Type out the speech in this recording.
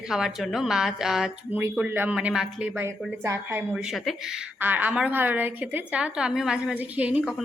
খাওয়ার জন্য। মা মুড়ি করলাম মানে মাখলে বা ইয়ে করলে চা খায় মুড়ির সাথে, আর আমারও ভালো লাগে খেতে চা, তো আমিও মাঝে মাঝে খেয়ে নিই কখনো।